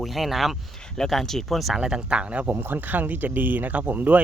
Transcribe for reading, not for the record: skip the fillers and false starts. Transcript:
ยให้น้ำและการฉีดพ่นสารอะไรต่างๆนะครับผมค่อนข้างที่จะดีนะครับผมด้วย